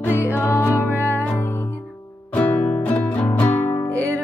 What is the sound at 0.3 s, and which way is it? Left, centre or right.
Music, left.